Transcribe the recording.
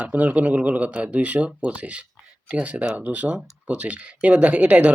15 15 গুণ করলে কত হয়? 225, ঠিক আছে? দাঁড়াও, 225। এবার দেখো, এটাই ধরো।